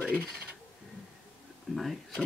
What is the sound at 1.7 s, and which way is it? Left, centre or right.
Speech, centre.